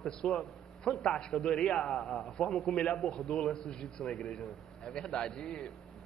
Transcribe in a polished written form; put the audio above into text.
Pessoa fantástica, adorei a forma como ele abordou o lance do jiu-jitsu na igreja, né? É verdade.